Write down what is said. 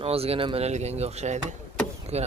Ozgina minilganga o'xshaydi.